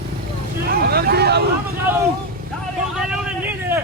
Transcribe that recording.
ဘာမှမကြည့်ဘူး။ဒါပုံကလုံးနဲ့နေနေ။